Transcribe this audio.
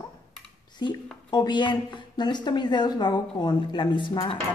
¿Sí? O bien, no necesito mis dedos, lo hago con la misma.